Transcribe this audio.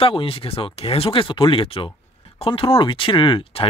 없다고 인식해서 계속해서 돌리겠죠. 컨트롤러 위치를 잘